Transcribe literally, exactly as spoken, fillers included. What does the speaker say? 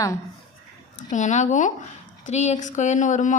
இப்போ என்னாகும்? Three X ஸ்கொயர்னு வருமா?